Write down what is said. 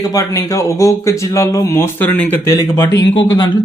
తేలికపాటిని ఇంకా ఒక్కొక్క జిల్లాలో మోస్తరుని ఇంకా తేలికపాటి, ఇంకొక దాంట్లో.